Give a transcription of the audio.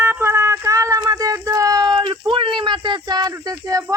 পড়া কাল আমাদের দোল পূর্ণিমাতে চাঁদ উঠেছে।